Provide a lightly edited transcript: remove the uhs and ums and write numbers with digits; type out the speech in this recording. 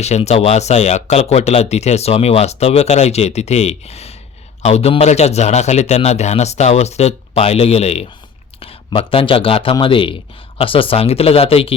यांचा वास आहे. अक्कलकोटला तिथे स्वामी वास्तव्य करायचे, तिथे औदुंबराच्या झाडाखाली त्यांना ध्यानस्थ अवस्थेत पाहिलं गेलंय. भक्तांच्या गाथामध्ये असं सांगितलं जातंय की.